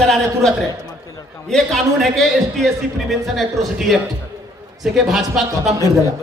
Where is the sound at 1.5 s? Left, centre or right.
Centre.